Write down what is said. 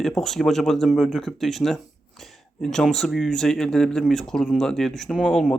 Epoksi gibi acaba dedim böyle döküp de içine camsı bir yüzey elde edebilir miyiz kuruduğunda diye düşündüm ama olmadı.